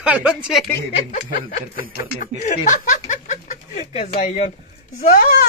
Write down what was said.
Kalot 11, 12, 13, 14, 15. Kasayon. So!